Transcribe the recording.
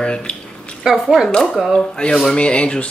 Oh, Four Loko. Oh, yeah, where me and Angel.